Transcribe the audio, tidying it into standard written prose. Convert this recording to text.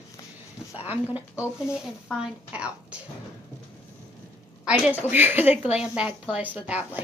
But I'm gonna open it and find out. I just ordered the Glam Bag Plus without like